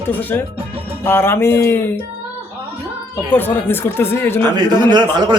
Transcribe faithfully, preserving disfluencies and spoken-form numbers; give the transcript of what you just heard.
করতেছে সে, আর আমি অফকোর্স অনেক মিস করতেছি, এই জন্য আমি দুদিন ধরে ভালো করে।